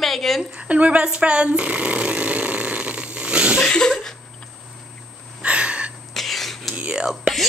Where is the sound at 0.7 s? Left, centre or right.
Right.